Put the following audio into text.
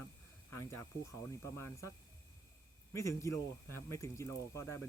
ห่างจากภูเขานี่ประมาณสัก ไม่ถึงกิโลนะครับ ไม่ถึงกิโลก็ได้บรร